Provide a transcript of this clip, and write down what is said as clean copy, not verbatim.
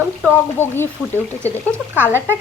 টক বগিয়ে ফুটে উঠেছে। দেখেছো কালারটা?